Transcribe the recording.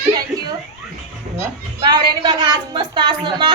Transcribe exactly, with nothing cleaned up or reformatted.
Thank you. बावड्याने बघा आज मस्त असं.